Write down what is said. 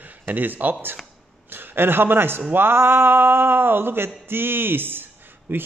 And this is Opt. And Harmonize. Wow, look at this. We